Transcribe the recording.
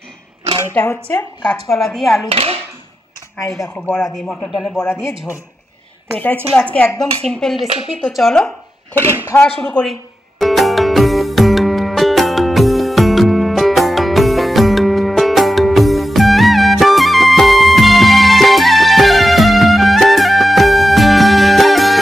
আর এটা হচ্ছে কাঁচকলা দিয়ে আলু দিয়ে, আর এই দেখো বড়া দিয়ে, মটর ডালে বড়া দিয়ে ঝোল। তো এটাই ছিল আজকে একদম সিম্পল রেসিপি। তো চলো খেতে খাওয়া শুরু করি।